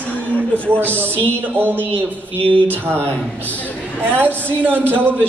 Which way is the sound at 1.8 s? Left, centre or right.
Left.